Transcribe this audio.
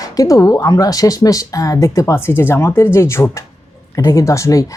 কিন্তু আমরা শেষমেশ দেখতে পাচ্ছি যে জামাতের যে ঝুট, এটা কিন্তু আসলেই।